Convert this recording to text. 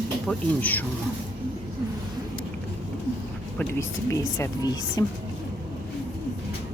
По-іншому. По 258.